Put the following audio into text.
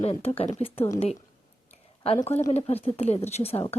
ఎంతో కనిపిస్తుంది. అనుకూలమైన పరిస్థితులు ఎదురుచూసే అవకాశం.